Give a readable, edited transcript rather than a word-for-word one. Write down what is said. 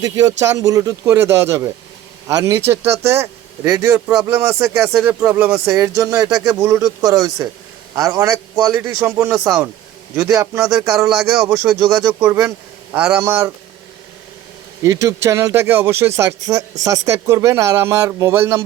কেউ চান ব্লুটুথ করে দেওয়া যাবে। আর নিচেরটাতে রেডিওর প্রবলেম আছে, ক্যাসেটের প্রবলেম আছে, এর জন্য এটাকে ব্লুটুথ করা হয়েছে। আর অনেক কোয়ালিটি সম্পন্ন সাউন্ড। যদি আপনাদের কারো লাগে অবশ্যই যোগাযোগ করবেন। আর আমার ইউটিউব চ্যানেলটাকে অবশ্যই সাবস্ক্রাইব করবেন। আর আমার মোবাইল নাম্বার।